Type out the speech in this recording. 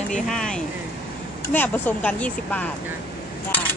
ดีให้ แม่ผสมกัน 20 บาท จ้ะ จ้ะ